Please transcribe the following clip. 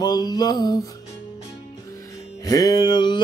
Of love and a